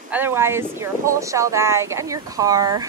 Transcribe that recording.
Otherwise, your whole shell bag and your car